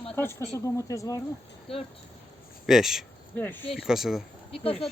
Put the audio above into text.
Kaç kasa domates vardı? 4. 5. 5. Bir kasada. Bir kasa.